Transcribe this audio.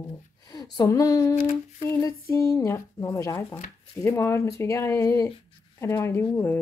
Son nom, il le signe. Non, mais j'arrête. Hein. Excusez-moi, je me suis égarée. Alors, il est où?